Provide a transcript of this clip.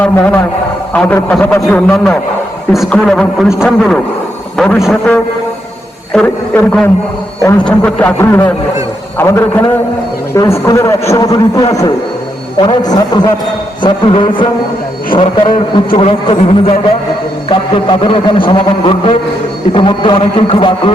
মোহনায় আমাদের পাশাপাশি অন্যান্য স্কুল এবং প্রতিষ্ঠানগুলো ভবিষ্যতে এরকম অনুষ্ঠান করতে আগ্রহী হয়। আমাদের এখানে এই স্কুলের 100 বছর ইতিহাসে অনেক ছাত্রছাত্রী রয়েছেন সরকারের উচ্চপদস্থ বিভিন্ন জায়গা, কালকে তাদেরও এখানে সমাগম ঘটবে। ইতিমধ্যে অনেকেই খুব আগ্রহী।